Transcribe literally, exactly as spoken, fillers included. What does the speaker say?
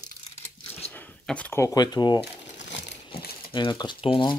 Някакво такова, което е на картона.